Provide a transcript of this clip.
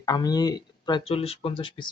আমি প্রায় 40-50 পিস।